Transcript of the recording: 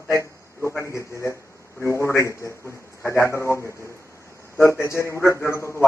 Tank लोकांनी घेतलेले आहेत, कोणी ओव्हरडे घेतले आहेत, कोणी खाली अंडरग्राऊंड घेतलेले आहेत. तर त्याच्याने उलट जडत्व.